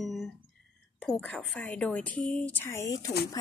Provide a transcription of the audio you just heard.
ภูเขาไฟโดยที่ใช้ถุงพลา